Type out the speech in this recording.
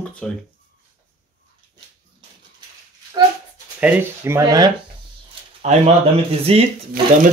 Flugzeug. Gut. Fertig? Gib mal her. Einmal, damit ihr seht, damit.